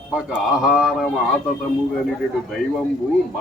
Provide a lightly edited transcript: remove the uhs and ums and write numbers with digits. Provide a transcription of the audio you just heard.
తప్పక ఆహారం ఆతతముగనిడెడు దైవంబు.